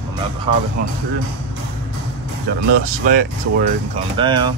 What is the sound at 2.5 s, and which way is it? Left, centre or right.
Speech, right.